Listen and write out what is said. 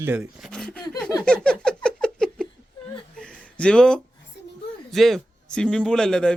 അത് ജിവോ gov swimming പൂളല്ല.